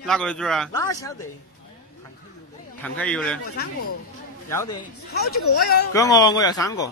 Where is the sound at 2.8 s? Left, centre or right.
Centre.